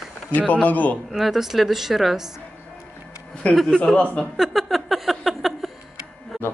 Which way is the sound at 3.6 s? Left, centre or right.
Centre.